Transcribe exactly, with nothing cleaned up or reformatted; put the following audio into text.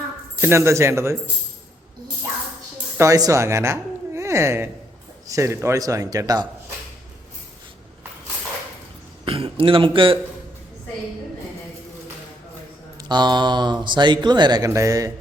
പിന്നെന്താ ചെയ്യേണ്ടത്? ടോയ്സ് വാങ്ങാനാ? ഏ, ശരി, ടോയ്സ് വാങ്ങിക്കേട്ടാ. ഇനി നമുക്ക് ആ സൈക്കിള് നേരാക്കണ്ടേ?